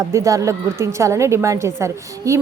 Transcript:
లబ్ధిదారులకు గుర్తించాలని డిమాండ్ చేశారు. ఈ